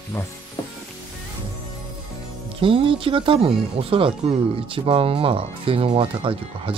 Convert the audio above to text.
ます。現役が多分おそらく一番まあ性能は高いというか、